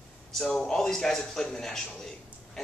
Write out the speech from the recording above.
So all these guys have played in the National League. And